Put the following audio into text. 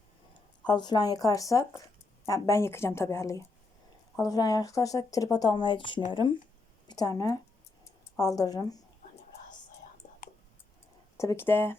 Halı falan yıkarsak, yani ben yıkayacağım tabii halıyı. Halı falan yıkarsak tripod almayı düşünüyorum. Bir tane aldırırım. Tabii ki de.